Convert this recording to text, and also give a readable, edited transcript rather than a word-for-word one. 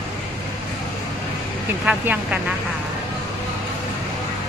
กินข้าวเที่ยงกันนะคะ